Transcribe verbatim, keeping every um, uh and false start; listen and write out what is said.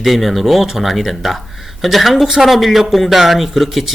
비대면으로 전환이 된다. 현재 한국산업인력공단이 그렇게